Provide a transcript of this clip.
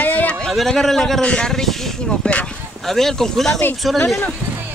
A ver, agárrale, agárrale. Está riquísimo, pero... A ver, con cuidado, pues, órale. No, no, no.